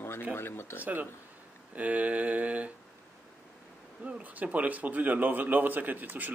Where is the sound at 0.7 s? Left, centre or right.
Right.